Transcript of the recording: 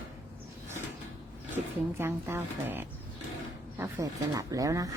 คิดถึงจังเต้าแฝด เต้าแฝดจะหลับแล้วนะคะ